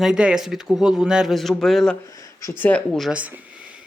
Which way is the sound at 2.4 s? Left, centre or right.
Left.